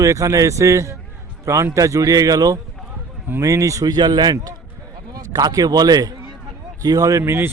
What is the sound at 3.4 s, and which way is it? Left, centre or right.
Speech, right.